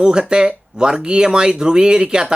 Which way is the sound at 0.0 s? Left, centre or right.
Centre.